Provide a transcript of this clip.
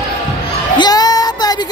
Yeah, baby.